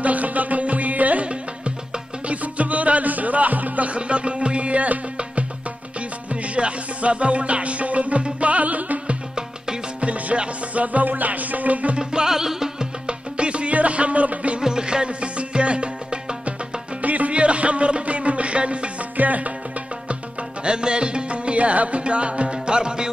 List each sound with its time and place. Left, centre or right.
0.0 s music: right
6.5 s music: right
12.0 s music: centre
13.0 s music: right
14.6 s music: centre
17.0 s music: right
19.1 s music: right
20.6 s music: right